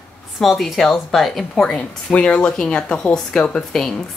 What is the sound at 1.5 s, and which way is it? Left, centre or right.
Speech, centre.